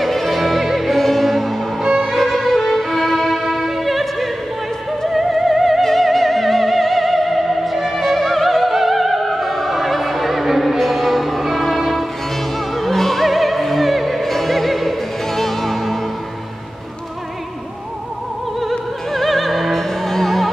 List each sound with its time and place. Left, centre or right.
0.0 s music: centre
2.0 s violin: centre
5.2 s music: centre
12.5 s opera: centre
18.6 s opera: centre